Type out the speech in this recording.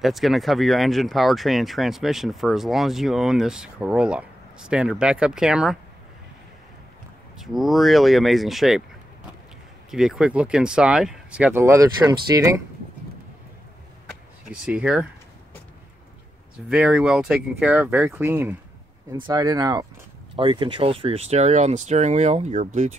That's going to cover your engine, powertrain, and transmission for as long as you own this Corolla. Standard backup camera. It's really amazing shape. Give you a quick look inside. It's got the leather trim seating, as you can see here. It's very well taken care of, very clean, inside and out. All your controls for your stereo on the steering wheel, your Bluetooth.